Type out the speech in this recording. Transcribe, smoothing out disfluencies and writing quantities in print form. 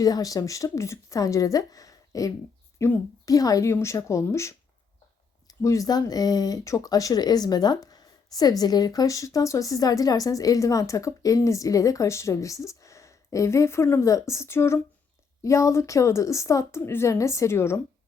Haşlamıştım düdüklü tencerede. Bir hayli yumuşak olmuş. Bu yüzden çok aşırı ezmeden sebzeleri karıştırdıktan sonra sizler dilerseniz eldiven takıp eliniz ile de karıştırabilirsiniz. Ve fırınımda ısıtıyorum. Yağlı kağıdı ıslattım, üzerine seriyorum.